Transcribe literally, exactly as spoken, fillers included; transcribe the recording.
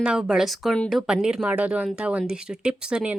ನಾವು ಬಳಸ್ಕೊಂಡು ಪನ್ನೀರ್ ಮಾಡೋದು ಅಂತ ಒಂದಿಷ್ಟು ಟಿಪ್ಸ್.